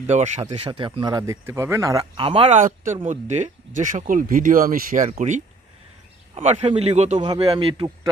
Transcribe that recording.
দেওয়ার সাথে সাথে আপনারা দেখতে পাবেন। আর আমার আয়ত্তের মধ্যে যে সকল ভিডিও আমি শেয়ার করি, আমার ফ্যামিলিগতভাবে আমি টুকটাক।